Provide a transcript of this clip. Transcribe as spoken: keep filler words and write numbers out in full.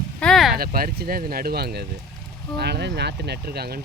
ஆ. அதை பறிச்சு தான் இது நடுவாங்க. அது அதனால தான் நாற்று நட்டுருக்காங்கன்னு.